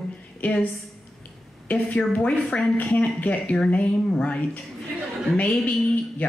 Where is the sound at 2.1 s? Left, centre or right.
Left.